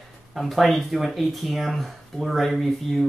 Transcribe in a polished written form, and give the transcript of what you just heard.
I'm planning to do an ATM Blu-ray review.